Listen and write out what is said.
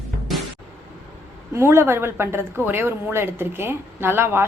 மூளை வறுவல் பண்ணுறதுக்கு ஒரே ஒரு மூளை எடுத்திருக்கேன். நல்லா வாஷ்.